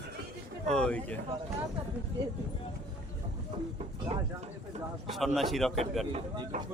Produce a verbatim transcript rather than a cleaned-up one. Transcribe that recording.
ওই যে সন্ন্যাসী রকেট ঘাট।